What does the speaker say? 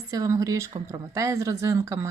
З цілим горішком, прометей з родзинками.